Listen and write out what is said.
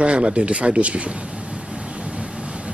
Try and identify those people.